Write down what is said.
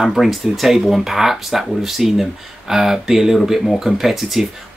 Brings to the table, and perhaps that would have seen them be a little bit more competitive.